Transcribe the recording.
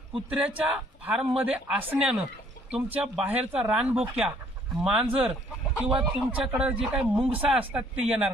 कुत्र्याच्या फार्ममध्ये असण्यानं तुमच्या बाहेरचा रानबोक्या, मांजर किंवा तुमच्याकडे जे काही मुंगसा असतात ते येणार.